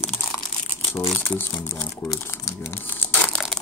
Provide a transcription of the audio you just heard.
So is this one backwards, I guess.